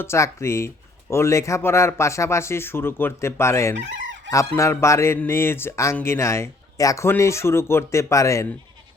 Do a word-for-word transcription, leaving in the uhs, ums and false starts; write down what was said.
চাকরি ও লেখাপড়ার পাশাপাশি শুরু করতে পারেন আপনার বাড়ির নিজ আঙ্গিনায়। এখনই শুরু করতে পারেন।